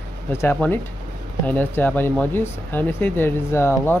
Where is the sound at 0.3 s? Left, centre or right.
Centre.